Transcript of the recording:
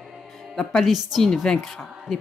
La Palestine vaincra. Les